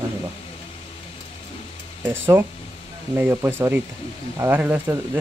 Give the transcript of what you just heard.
Eso, medio puesto ahorita. Agárrelo de